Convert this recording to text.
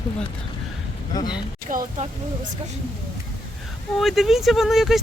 Вот. Вот так вы скажи. Ой, дивіться, воно якесь.